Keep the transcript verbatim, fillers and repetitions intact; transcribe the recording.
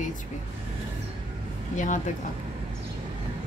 बीच में यहाँ तक आ।